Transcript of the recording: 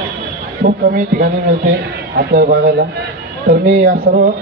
खूप कमी ठिकाणी मिळते आपल्याला बघायला. तर मी या सर्व.